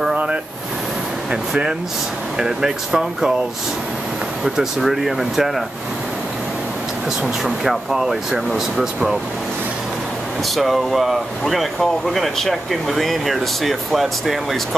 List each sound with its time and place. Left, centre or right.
0.1 s vehicle: right
1.3 s speech: centre
4.6 s speech: centre
7.4 s speech: centre
10.5 s speech: centre